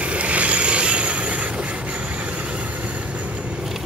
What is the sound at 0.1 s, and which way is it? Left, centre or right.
Vehicle, right.